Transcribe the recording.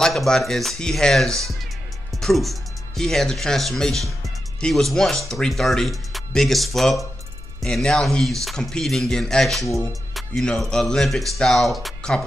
Like about it is he has proof. He has a transformation. He was once 330, big as fuck, and now he's competing in actual, you know, Olympic style.